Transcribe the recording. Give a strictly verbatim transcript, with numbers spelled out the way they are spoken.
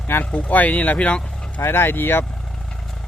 งานปลูกอ้อยนี่แหละพี่น้องรายได้ดีครับ